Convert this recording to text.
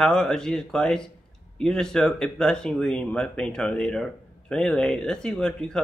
Power of Jesus Christ, you deserve a blessing reading, my Terminator. So anyway, let's see what you